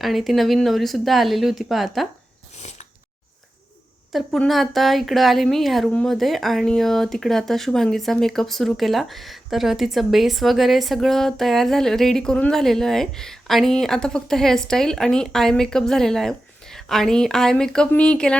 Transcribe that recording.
आणि ती नवीन नवरीसुद्धा आलेली होती पाहता. तर पुन्हा आता इकडं आले मी ह्या रूममध्ये आणि तिकडं आता शुभांगीचा मेकअप सुरू केला. तर तिचं बेस वगैरे सगळं तयार झालं, रेडी करून झालेलं आहे आणि आता फक्त हेअरस्टाईल आणि आय मेकअप झालेला आहे. आणि आय मेकअप मी केला.